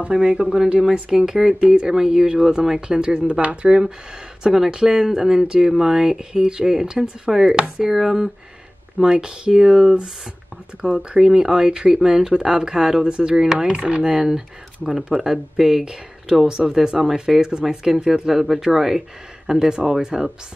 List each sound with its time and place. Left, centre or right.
0.0 s speech: right
0.9 s speech: right
1.2 s speech: centre
3.2 s speech: right; by 13.0 s centre
13.0 s speech: right
13.4 s speech: centre
13.7 s speech: right
14.0 s speech: centre